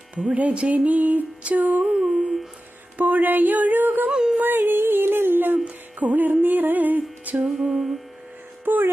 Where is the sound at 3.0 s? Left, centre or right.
Right.